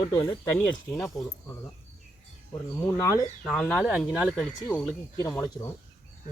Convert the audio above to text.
போட்டு வந்து தண்ணி அடிச்சிட்டிங்கன்னா போதும், அவ்வளோதான். ஒரு 3 நாள் 4 நாள் 5 நாள் கழித்து உங்களுக்கு கீரை முளைச்சிரும்.